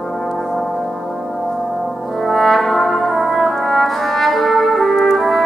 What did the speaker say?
(no speech)